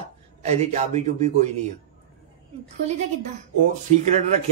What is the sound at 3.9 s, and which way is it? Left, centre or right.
Speech, right.